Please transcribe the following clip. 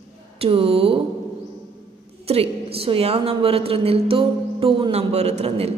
2, 3. So ಯಾವ number ಹತ್ರ ನಿಲ್ತು? 2 number ಹತ್ರ ನಿಲ್ತು.